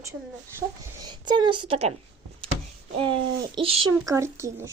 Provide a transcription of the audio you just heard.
Що не знайшла? Це у нас таке. Ищем картину.